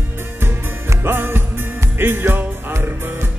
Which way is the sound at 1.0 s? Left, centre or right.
Right.